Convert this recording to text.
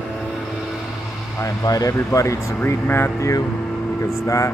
I invite everybody to read Matthew, because that